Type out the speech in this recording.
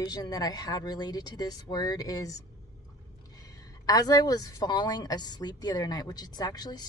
Vision that I had related to this word is, as I was falling asleep the other night, which it's actually